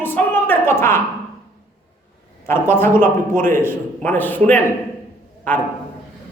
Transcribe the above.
মুসলমানদের কথা, তার কথাগুলো আপনি পড়ে মানে শুনেন আর।